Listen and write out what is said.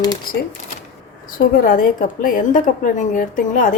Mixie sugar அதே கப்பில், எந்த கப்பில் நீங்கள் எடுத்தீங்களோ அதே.